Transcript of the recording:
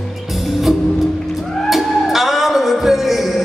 I'm in the day.